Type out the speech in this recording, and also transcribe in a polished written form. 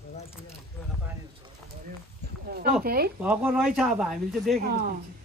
भएको रहेछ, अब हामीले चाहिँ देखेको।